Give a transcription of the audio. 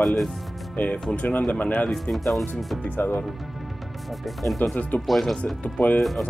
Cuales funcionan de manera distinta a un sintetizador. Entonces tú puedes, o